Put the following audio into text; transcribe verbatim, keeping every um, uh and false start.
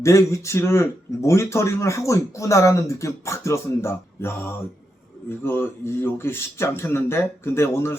내 위치를 모니터링을 하고 있구나라는 느낌 팍 들었습니다. 야, 이거 이 여기 쉽지 않겠는데? 근데 오늘.